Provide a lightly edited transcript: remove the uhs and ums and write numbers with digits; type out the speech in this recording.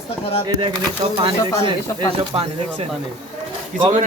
এই দেখেন, এই সব পানি দেখছেন, এই সব পানি দেখছেন।